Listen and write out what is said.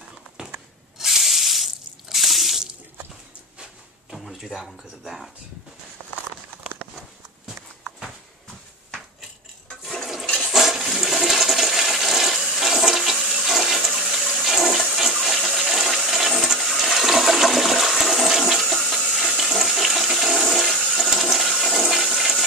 Don't want to do that one because of that.